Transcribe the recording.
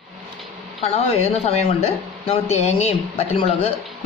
കണവ വേകുന്ന സമയം കൊണ്ട് നമുക്ക് തേങ്ങയും വറ്റൽമുളക്,